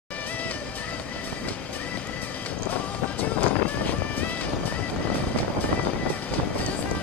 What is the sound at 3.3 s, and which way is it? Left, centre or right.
Music, left.